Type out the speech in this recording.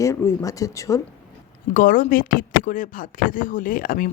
রুই মাছের ঝোল। গরমে তৃপ্তি করে ভাত খেতে হলে আমি।